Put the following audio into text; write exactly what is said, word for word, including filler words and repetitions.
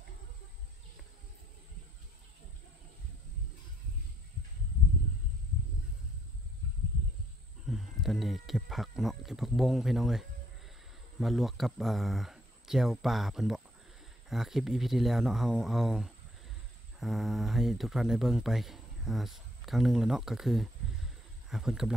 ตอนนี้เก็บผักเนาะเก็บผักบงพี่น้องเลย มาลวกกับอ่าแจ่วป่าเพิ่นบอก อ่าคลิป อี พี ที่แล้วเนาะเฮาเอา อ่าให้ทุกท่านได้เบิ่งไปอ่าครั้งหนึงแล้วเนาะก็คือ อ่าเพิ่นกำลัง